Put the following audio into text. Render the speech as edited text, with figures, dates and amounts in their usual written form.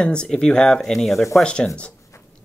If you have any other questions.